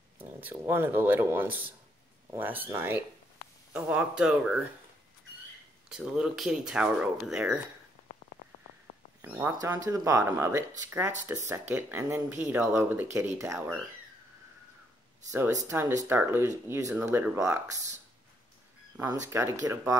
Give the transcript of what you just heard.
And so one of the little ones last night, I walked over to the little kitty tower over there and walked onto the bottom of it, scratched a second, and then peed all over the kitty tower. So it's time to start using the litter box. Mom's got to get a box.